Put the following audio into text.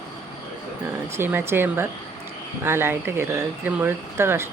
ചീമച്ചേമ്പ് നാലായിട്ട് കീറുക. ഇത്തിരി മുഴുത്ത.